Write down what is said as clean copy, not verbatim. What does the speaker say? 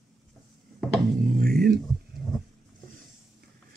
Oil.